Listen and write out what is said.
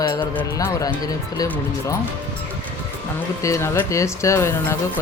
வேகிறதெல்லாம் ஒரு 5 நிமிஷத்துலேயே முடிஞ்சிடும். நமக்கு நல்லா டேஸ்ட்டாக வேணும்னாக்கா.